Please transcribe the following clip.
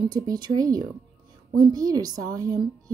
To betray you. When Peter saw him, he